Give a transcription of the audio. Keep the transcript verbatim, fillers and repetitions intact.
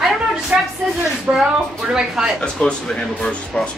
I don't know, just grab scissors, bro. Where do I cut? As close to the handlebars as possible.